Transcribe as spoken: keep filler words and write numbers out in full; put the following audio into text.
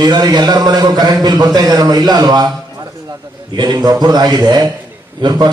ಇರೋರಿಗೆ ಎಲ್ಲರ ಮನೆಗೂ ಕರೆಂಟ್ ಬಿಲ್ ಬರ್ತಾ ಇದೆ ನಮ್ಮ, ಇಲ್ಲ ಅಲ್ವಾ? ಈಗ ನಿಮ್ದು ಒಬ್ಬರದಾಗಿದೆ. ಇವ್ರ.